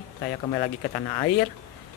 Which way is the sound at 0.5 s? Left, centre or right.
Centre.